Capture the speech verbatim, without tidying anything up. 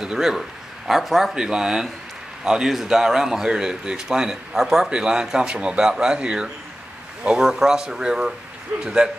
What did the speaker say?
Of the river. Our property line, I'll use the diorama here to, to explain it. Our property line comes from about right here, over across the river to that.